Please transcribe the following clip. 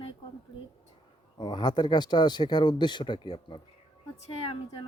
Complete. ও, হাতের কাজটা শেখার উদ্দেশ্যটা কি আপনার? হচ্ছে আমি যেন।